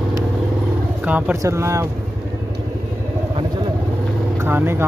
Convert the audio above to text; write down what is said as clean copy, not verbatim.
कहाँ पर चलना है अब? खाने चले? खाने कहाँ?